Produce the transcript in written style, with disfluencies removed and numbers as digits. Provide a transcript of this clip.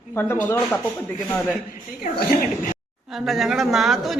പണ്ട് മുതുകൾ തപ്പ് പറ്റിക്കുന്ന പോലെ. വേണ്ട, ഞങ്ങളുടെ നാത്തൂൻ.